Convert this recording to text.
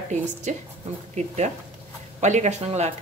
Taste നമുക്ക് കിട്ടുക. വലിയ കഷ്ണങ്ങളാക്കി.